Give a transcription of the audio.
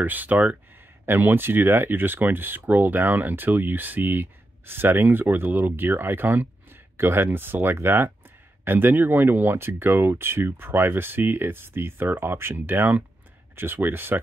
To start. And once you do that, you're just going to scroll down until you see settings or the little gear icon. Go ahead and select that. And then you're going to want to go to privacy. It's the third option down. Just wait a second.